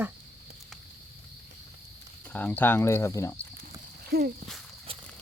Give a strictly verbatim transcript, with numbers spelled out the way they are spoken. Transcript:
ทางทางเลยครับพี่น้อง